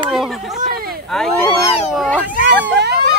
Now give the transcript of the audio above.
Ay, qué bárbaro.